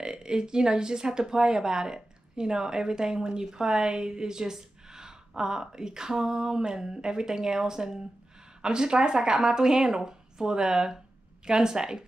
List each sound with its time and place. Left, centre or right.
0.0 s a woman's voice: right